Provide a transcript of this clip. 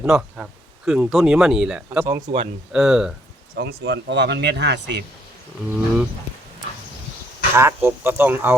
เนาะ ครับ ครึ่งต้นนี้มานี่แหละ มันสองส่วน เออ สองส่วน เพราะว่ามันเมตร 50 ขากบก็ต้องเอา